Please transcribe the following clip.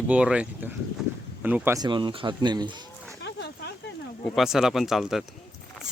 Bore आहे इथं, पण उपास आहे म्हणून खात नाही मी. उपासाला पण चालतात.